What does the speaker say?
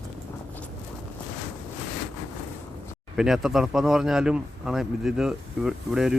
പിന്നെ എത്ര തണുപ്പെന്ന് പറഞ്ഞാലും ആണ് ഇത് ഇവിടെ ഒരു